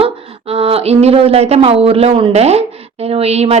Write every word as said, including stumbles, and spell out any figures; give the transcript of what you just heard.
ఇన్ని రోజులైతే మా ఊర్లో ఉండే. నేను ఈ మధ్య.